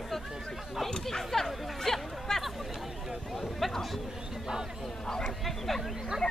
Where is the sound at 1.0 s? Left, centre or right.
Centre.